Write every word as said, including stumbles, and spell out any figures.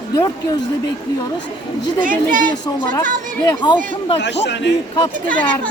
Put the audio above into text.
Dört gözle bekliyoruz. Cide Belediyesi olarak ve halkın da çok büyük katkı verdi.